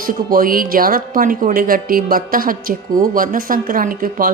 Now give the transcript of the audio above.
పోయి జారత్వానికి ఒడిగట్టి భర్త హత్యకు, వర్ణ సంకరానికి.